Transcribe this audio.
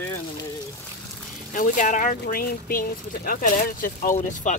And we got our green beans. Okay, that is just old as fuck.